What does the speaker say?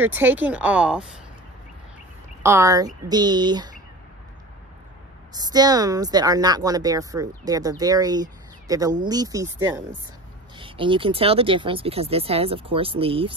You're taking off are the stems that are not going to bear fruit. They're the leafy stems. And you can tell the difference because this has, of course, leaves.